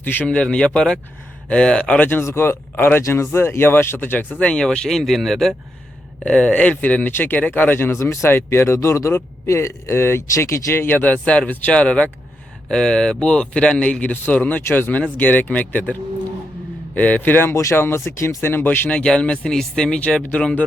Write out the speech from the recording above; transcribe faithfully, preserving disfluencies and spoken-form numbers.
Düşümlerini yaparak e, aracınızı aracınızı yavaşlatacaksınız. En yavaş indiğinde de e, el frenini çekerek aracınızı müsait bir yerde durdurup bir e, çekici ya da servis çağırarak e, bu frenle ilgili sorunu çözmeniz gerekmektedir. E, fren boşalması kimsenin başına gelmesini istemeyeceği bir durumdur.